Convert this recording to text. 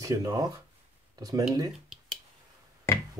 Hier nach, das Männle.